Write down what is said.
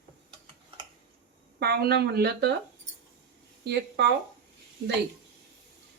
पावना म्हणलं तर एक पाव दही.